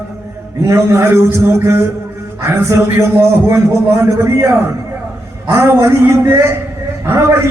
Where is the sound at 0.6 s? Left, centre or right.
Right.